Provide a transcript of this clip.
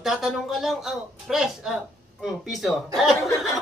Tatanong ka lang, oh, press, piso.